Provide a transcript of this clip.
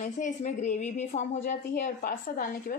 से इसमें ग्रेवी भी फॉर्म हो जाती है और पास्ता डालने के बाद।